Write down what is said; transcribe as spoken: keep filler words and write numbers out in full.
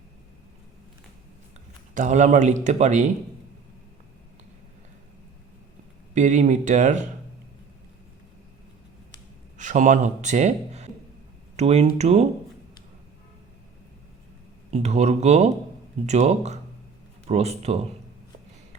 তাহলে আমরা লিখতে পারি পেরিমিটার সমান হচ্ছে টু ইন্টু দৈর্ঘ্য যোগ প্রস্থ।